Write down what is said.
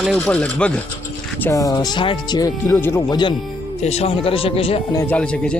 આને ઉપર લગભગ 60 કિલો જેટલું વજન તે સહન કરી શકે છે અને ચાલી શકે છે.